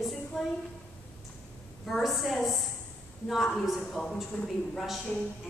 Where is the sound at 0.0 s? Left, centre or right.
Centre.